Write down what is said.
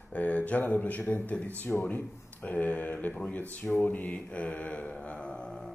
Già nelle precedenti edizioni le proiezioni